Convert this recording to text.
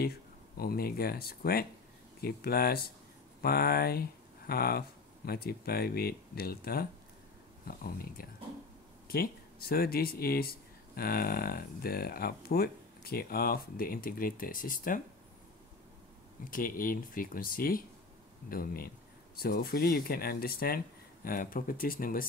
Omega squared, okay, plus pi half multiply with delta omega. Okay, so this is the output, okay, of the integrated system, okay, in frequency domain. So hopefully you can understand properties number.